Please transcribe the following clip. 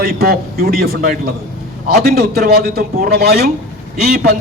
ഇപ്പോൾ UDF ഉണ്ടായിട്ടുള്ളത്. അതിന്റെ ഉത്തരവാദിത്വം പൂർണ്ണമായും ഈ.